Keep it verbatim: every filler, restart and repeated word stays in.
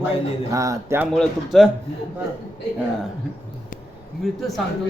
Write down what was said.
हां, त्यामुळं तुमचं हां. मी तर सांगतो.